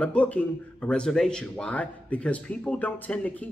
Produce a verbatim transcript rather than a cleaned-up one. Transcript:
A booking, a reservation. Why? Because people don't tend to keep